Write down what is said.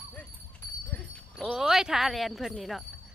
โอ้ยทาแลนเพิ่นนี่เนาะ